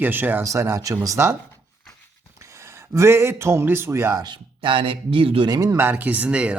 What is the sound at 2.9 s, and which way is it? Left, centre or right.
A man's voice, right.